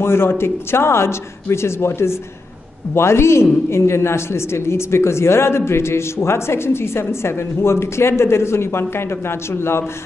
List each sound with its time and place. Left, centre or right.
0.0 s a man's voice: left